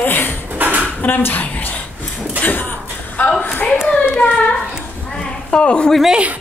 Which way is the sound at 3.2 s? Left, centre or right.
Left.